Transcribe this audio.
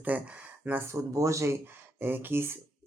На суд Божий якісь.